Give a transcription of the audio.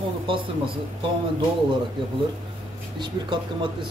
Onun pastırması tamamen doğal olarak yapılır. Hiçbir katkı maddesi